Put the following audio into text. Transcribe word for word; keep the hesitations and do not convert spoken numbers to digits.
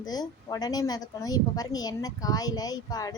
உடனே மிதக்கணும். இப்போ பாருங்கள், எண்ணெய் காயலை. இப்போ அடுத்து.